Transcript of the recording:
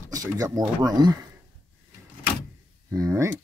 So you got more room. All right.